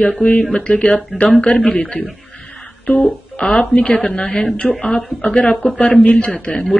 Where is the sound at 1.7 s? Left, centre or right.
Left.